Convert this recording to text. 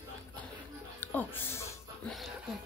Oh.